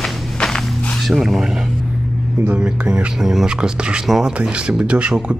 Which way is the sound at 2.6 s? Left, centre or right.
Right.